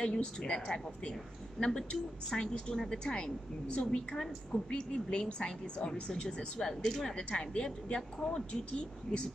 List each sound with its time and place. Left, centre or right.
0.0 s a woman's voice: left